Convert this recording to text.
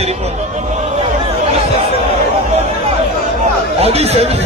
On dit c'est une